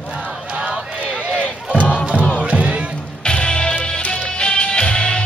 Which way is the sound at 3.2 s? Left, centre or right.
Left.